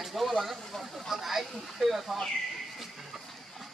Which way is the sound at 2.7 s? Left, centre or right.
Centre.